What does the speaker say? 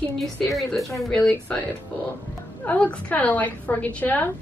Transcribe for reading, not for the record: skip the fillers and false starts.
New series, which I'm really excited for. That looks kind of like a Froggy chair.